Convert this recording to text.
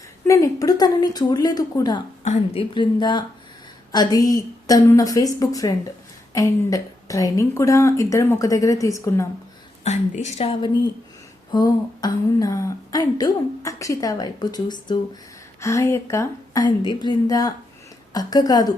నేను ఎప్పుడు తనని చూడలేదు కూడా అంది బృంద. అది తను నా Facebook friend and training కూడా ఇద్దరం ఒక దగ్గరే తీసుకున్నాం అంది శ్రావణి. ఓ అవునా అంటూ అక్షిత వైపు చూస్తూ హాయ్ అక్క అంది బృంద. అక్క కాదు.